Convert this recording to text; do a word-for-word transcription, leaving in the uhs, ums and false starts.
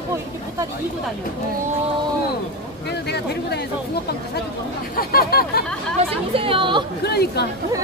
이렇게 보따리 이고 다녀. 오. 그래서 내가 데리고 다녀서 붕어빵도 사주고. 다시 오세요. 그러니까.